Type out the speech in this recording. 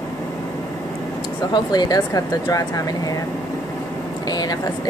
So hopefully it does cut the dry time in half. And if